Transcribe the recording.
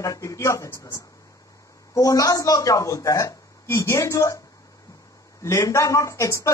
Conductivity of H plus. Kohlrausch law क्या बोलता है कि ये जो lambda not x plus